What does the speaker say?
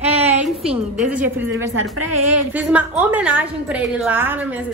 Enfim, desejei feliz aniversário pra ele. Fiz uma homenagem pra ele lá nas minhas redes